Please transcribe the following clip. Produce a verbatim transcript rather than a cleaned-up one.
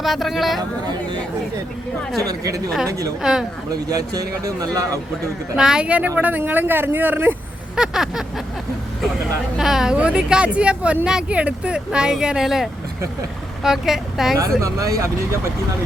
കഥാപാത്രങ്ങളെ കുറച്ച് മെനക്കേടേണ്ടി വന്നെങ്കിലും നമ്മൾ വിചാരിച്ചതിനെക്കാട്ടും നല്ല ഔട്ട്പുട്ട് ഇവർക്ക് തരാം. നായികന്റെ കൂടെ നിങ്ങളും കരഞ്ഞു പറഞ്ഞ് ആ ഊതിക്കാച്ചിയെ പൊന്നാക്കി എടുത്ത് നായികനെ അല്ലേ? Okay, thanks. എല്ലാവരും നന്നായി അഭിനയിക്കാൻ പറ്റിയെന്നാണ്.